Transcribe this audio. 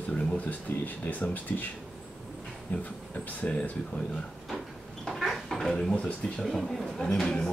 To remove the stitch, there's some stitch abscess, we call it lah. I remove the stitch, and then we remove.